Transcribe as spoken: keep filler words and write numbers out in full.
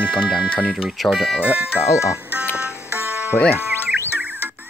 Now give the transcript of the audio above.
Gone down, so I need to recharge it at that altar. But yeah.